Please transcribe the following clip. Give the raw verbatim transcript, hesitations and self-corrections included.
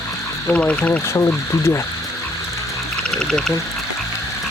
ও মা, এখানে একসঙ্গে দুইটা, এই দেখেন।